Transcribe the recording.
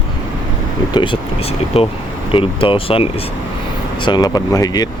Ito 12,000, isang lapad mahigit.